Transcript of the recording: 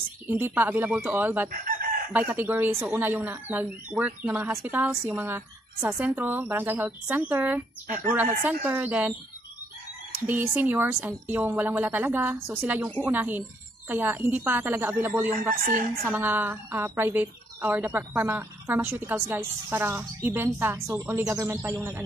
Hindi pa available to all, but by category. So una yung nag-work na mga hospitals, yung mga sa sentro, barangay health center, rural health center, then the seniors and yung walang-wala talaga. So sila yung uunahin. Kaya hindi pa talaga available yung vaccine sa mga private or the pharmaceuticals, guys, para ibenta. So only government pa yung nag